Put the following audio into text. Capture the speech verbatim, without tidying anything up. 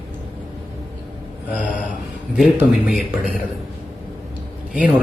ஆஹ், விருப்பமின்மை ஏற்படுகிறது? ஏன் ஒரு